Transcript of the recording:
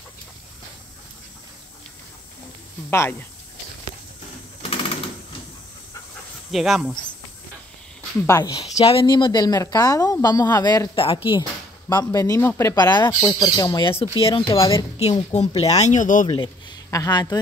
Vaya. Llegamos. Vaya, ya venimos del mercado. Vamos a ver aquí. Venimos preparadas pues porque como ya supieron que va a haber aquí un cumpleaños doble. Ajá, entonces.